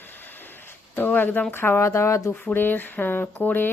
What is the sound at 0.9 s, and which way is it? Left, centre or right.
A woman's voice, left.